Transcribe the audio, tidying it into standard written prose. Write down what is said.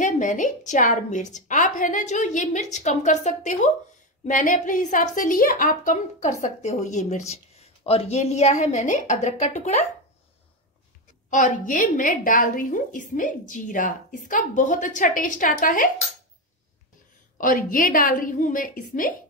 है मैंने 4 मिर्च। आप है ना जो ये मिर्च कम कर सकते हो, मैंने अपने हिसाब से लिए, आप कम कर सकते हो ये मिर्च। और ये लिया है मैंने अदरक का टुकड़ा और ये मैं डाल रही हूं इसमें जीरा, इसका बहुत अच्छा टेस्ट आता है। और ये डाल रही हूं मैं इसमें।